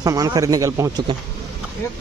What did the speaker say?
सामान खरीदने के लिए पहुंच चुके हैं।